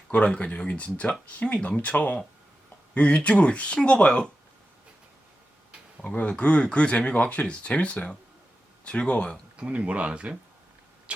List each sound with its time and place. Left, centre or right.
0.1 s speech: left
6.0 s speech: left
9.6 s speech: right